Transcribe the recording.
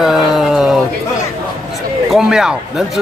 宫庙能。